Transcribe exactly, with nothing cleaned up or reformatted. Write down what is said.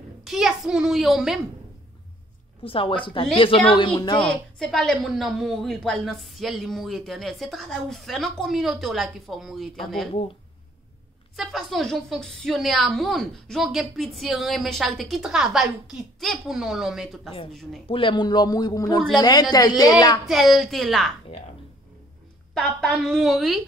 Kiyès moun ou ye ou menm? Pou sa wè sou ta dezonore moun nan. Se pa lè moun nan mouri, li pral nan syèl, li mouri etènèl. Se travay ou fè nan kominote ou la ki fè ou mouri etènèl. Se fason jan w fonksyone a moun, jan w gen pitye, renmen, charite, ki travay ou kite pou non lonmen tout la sent jounen. Pou lè moun lò mouri, pou moun nan di lè entèl te la. Lè entèl te la. Papa m mouri.